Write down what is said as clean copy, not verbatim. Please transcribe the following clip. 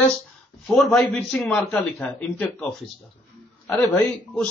4 भाई वीर सिंह मार्ग का लिखा है, इंटेक ऑफिस का। अरे भाई, उस